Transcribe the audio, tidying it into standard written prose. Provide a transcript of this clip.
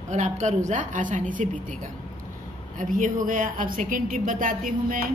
और आपका रोज़ा आसानी से बीतेगा। अब ये हो गया। अब सेकंड टिप बताती हूँ मैं।